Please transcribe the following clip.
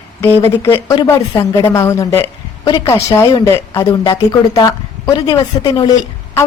രേവതിക്ക് ഒരുപാട് സങ്കടമാവുന്നുണ്ട്. ഒരു കഷായമുണ്ട്, അത് ഉണ്ടാക്കി കൊടുത്ത ഒരു ദിവസത്തിനുള്ളിൽ.